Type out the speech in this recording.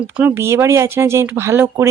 কোনো বিয়ে বাড়ি আছে না যে একটু ভালো করে।